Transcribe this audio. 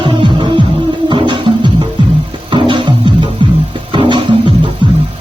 (no speech)